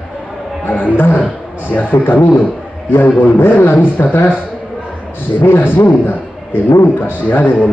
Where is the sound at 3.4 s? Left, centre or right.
Left.